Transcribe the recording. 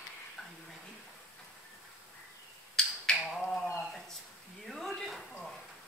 Are you ready? Oh, that's beautiful.